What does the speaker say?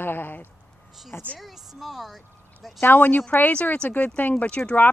She's very smart. But now when you praise her, it's a good thing, but you're dropping.